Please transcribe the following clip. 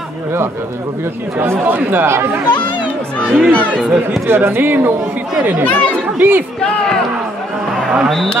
Ja, da sind wir wieder tief. Da schießt! Das schießt ja daneben, wo schießt der denn hin? Schießt! Ah,